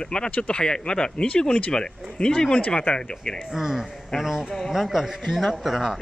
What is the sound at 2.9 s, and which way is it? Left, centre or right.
Speech, left.